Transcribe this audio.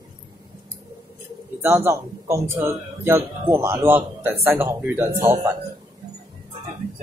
你知道这种公车要过马路要等3个红绿灯，超烦的。